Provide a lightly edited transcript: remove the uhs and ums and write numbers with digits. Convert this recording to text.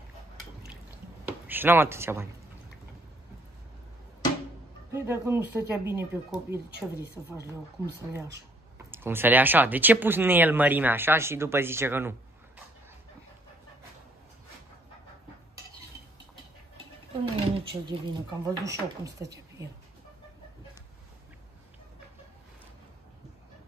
Și n-am atâția bani. Păi dacă nu stătea bine pe copil, ce vrei să faci, Leo? Cum să le așa? Cum să le așa? De ce pune el mărimea așa și după zice că nu? Păi nu e nici el de vină, că am văzut și eu cum stătea pe el.